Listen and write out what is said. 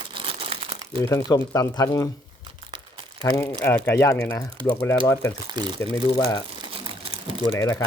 หรือทั้งส้มตำทั้งไก่ย่างเนี่ยนะรวมไปแล้ว184แต่ไม่รู้ว่า ตัวไหนราคา